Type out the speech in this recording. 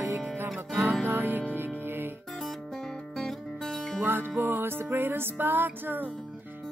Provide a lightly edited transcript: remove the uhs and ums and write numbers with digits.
What was the greatest battle?